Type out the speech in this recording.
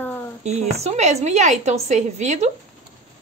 Isso mesmo. E aí, estão servidos?